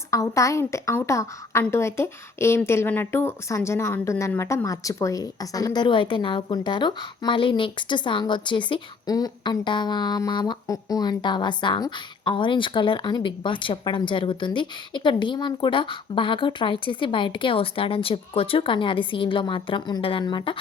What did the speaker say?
అవుటా ఏంటి అవుటా అంటూ అయితే ఏం తెలియనట్టు సంజన అంటుందన్నమాట. మర్చిపోయి అసలు అందరూ అయితే నవ్వుకుంటారు. మళ్ళీ నెక్స్ట్ సాంగ్ వచ్చేసి ఊ అంటావా మామ ఊ అంటావా song, orange colour అని బిగ్ బాస్ చెప్పడం జరుగుతుంది. ఇక డీమాన్ కూడా బాగా ట్రై చేసి బయటకే వస్తాడని చెప్పుకోవచ్చు, కానీ అది సీన్లో మాత్రం ఉండదన్నమాట.